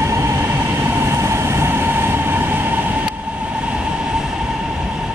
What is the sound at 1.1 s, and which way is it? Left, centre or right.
Train, right.